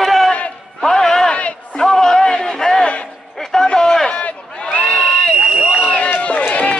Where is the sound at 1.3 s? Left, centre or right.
Left.